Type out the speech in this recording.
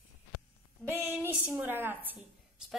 Benissimo ragazzi, spero.